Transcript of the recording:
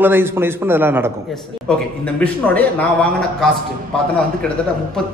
Use பண்ண use பண்ண இதெல்லாம் நடக்கும். Yes sir. Okay, இந்த மிஷினோடைய நான் வாங்கின காஸ்ட் பார்த்தோன்னா வந்து கிட்டத்தட்ட.